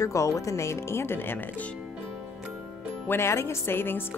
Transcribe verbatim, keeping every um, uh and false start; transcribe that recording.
Your goal with a name and an image. When adding a savings